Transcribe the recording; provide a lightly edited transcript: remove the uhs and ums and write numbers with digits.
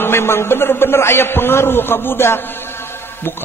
Memang bener-bener aya pengaruh ka budak. Buka.